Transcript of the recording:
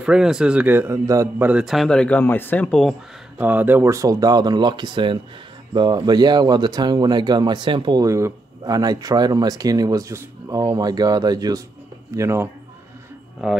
Fragrances that by the time that I got my sample, they were sold out on Luckyscent. But yeah, well, the time when I got my sample and I tried on my skin, it was just, oh my god, I just, you know,